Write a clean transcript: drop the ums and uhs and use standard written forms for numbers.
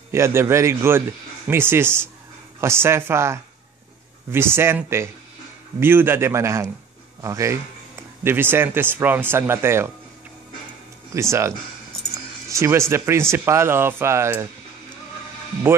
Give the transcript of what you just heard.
He had a very good Mrs. Josefa Vicente, Viuda de Manahan. Okay? The Vicentes from San Mateo, Rizal. She was the principal of